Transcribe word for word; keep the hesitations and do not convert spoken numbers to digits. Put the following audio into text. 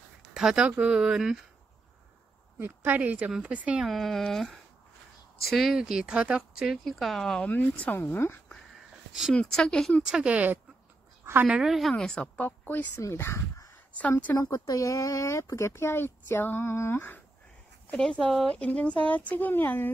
더덕은 이파리 좀 보세요. 줄기, 더덕 줄기가 엄청 힘차게 힘차게 하늘을 향해서 뻗고 있습니다. 삼천원 꽃도 예쁘게 피어있죠. 그래서 인증샷 찍으면.